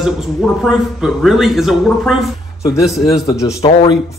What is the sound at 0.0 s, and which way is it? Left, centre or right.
A man's voice, centre.